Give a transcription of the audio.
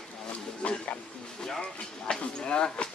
កាន់។